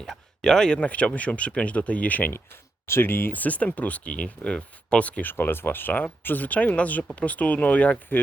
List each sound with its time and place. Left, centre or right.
0.0 s speech: centre
0.9 s speech: left
2.3 s speech: left
3.3 s speech: left
5.2 s speech: left